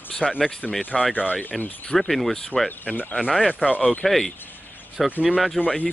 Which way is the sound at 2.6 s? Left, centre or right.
Left.